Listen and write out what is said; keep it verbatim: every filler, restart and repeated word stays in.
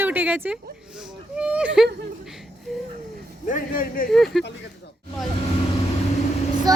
উঠে গেছে।